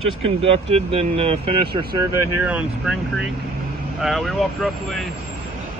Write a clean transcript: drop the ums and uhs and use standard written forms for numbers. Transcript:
Just conducted and finished our survey here on Spring Creek. We walked roughly